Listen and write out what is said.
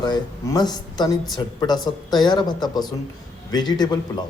आहे मस्त आणि झटपट असा तयार भातापासून व्हेजिटेबल पुलाव.